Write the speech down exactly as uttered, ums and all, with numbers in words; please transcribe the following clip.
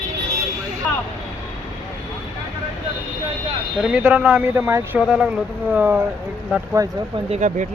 तर मित्रांनो, आम्ही इथं माईक शोधायला लागलो होतो अं, एक लटकवायचं, पण ते काय भेटलं.